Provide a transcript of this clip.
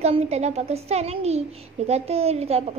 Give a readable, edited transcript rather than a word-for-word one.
Kami tak dapat kesan lagi. Dia kata dia tak dapat.